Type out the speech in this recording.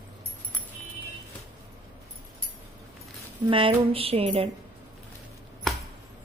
Maroon shaded.